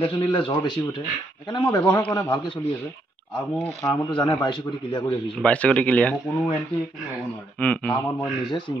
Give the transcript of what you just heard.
Injection দিলে জ্বৰ বেছি উঠে। সেইকাৰণে মই ব্যৱহাৰ কৰা নাই, ভালকৈ চলি আছে। আৰু মোৰ ফাৰ্মতো জানে, 22 কোটি ক্লিয়াৰ কৰি ৰাখিছোঁ। 22 কোটি ক্লিয়াৰ। মোৰ কোনো এণ্ট্ৰি কোনো হ'ব নোৱাৰে। ফাৰ্মত মই নিজে।